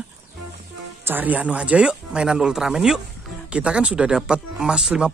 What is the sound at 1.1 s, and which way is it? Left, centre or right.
Speech, right.